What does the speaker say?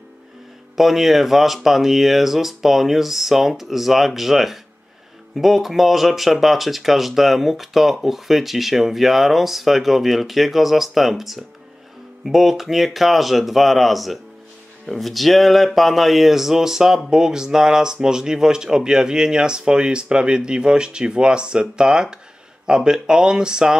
Ponieważ Pan Jezus poniósł sąd za grzech. Bóg może przebaczyć każdemu, kto uchwyci się wiarą swego wielkiego zastępcy. Bóg nie karze dwa razy. W dziele Pana Jezusa Bóg znalazł możliwość objawienia swojej sprawiedliwości w łasce tak, aby On sam